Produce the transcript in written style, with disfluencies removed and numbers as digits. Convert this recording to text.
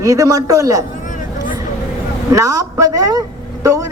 இது மட்டும் இல்ல, 40 தொகுதி.